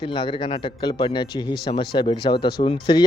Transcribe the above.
नागरिकांना टक्कल पडण्याची ही समस्या भेडसावत असून स्त्रिया.